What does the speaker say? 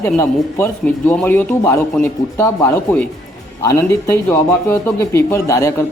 તેમના મુખ પર સ્મિત જોવા મળ્યું હતું. બાળકોને પૂછતા બાળકોએ આનંદિત થઈ જવાબ આપ્યો હતો કે પેપર ધાર્યા કરતાં.